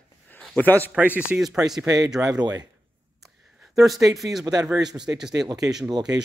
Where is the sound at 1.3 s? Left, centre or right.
Right.